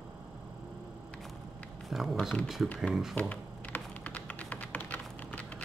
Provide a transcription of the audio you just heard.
That wasn't too painful.